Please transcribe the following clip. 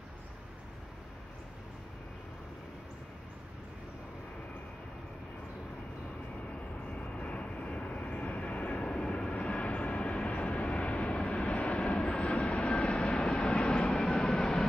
(no speech)